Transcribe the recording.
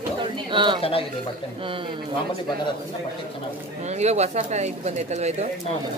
ಚೆನ್ನಾಗಿದೆ ಬಟ್ಟೆ. ಮಾಮೂಲಿ ಬನಾರಸ್ ಬಟ್ಟೆ ಚೆನ್ನಾಗಿದೆ. ಇವಾಗ ಹೊಸ ಇದು ಬಂದೈತಲ್ವ ಇದು?